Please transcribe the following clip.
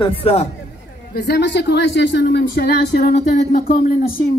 התנצלה. וזה מה שקורה שיש לנו ממשלה שלא נותנת מקום לנשים.